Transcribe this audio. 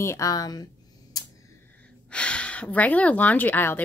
Regular laundry aisle. They